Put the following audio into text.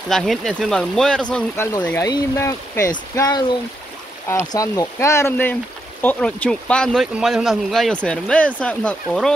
La gente haciendo almuerzos, un caldo de gallina, pescado, asando carne, otro chupando y tomando unas un gallo cerveza, una corona.